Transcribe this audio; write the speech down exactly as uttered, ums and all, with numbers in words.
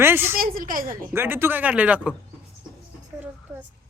Pencil काय झाली? गड्डी, तू काय काढलंय दाखव.